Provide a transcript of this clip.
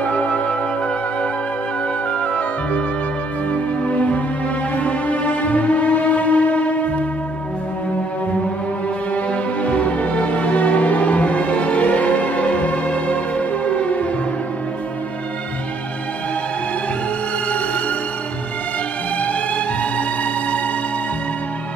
(no speech)